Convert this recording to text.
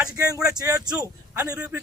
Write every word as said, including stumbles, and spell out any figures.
రాజకీయం కూడా చేయొచ్చు అని నిరూపించారు.